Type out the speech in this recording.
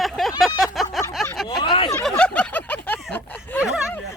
โอ้ย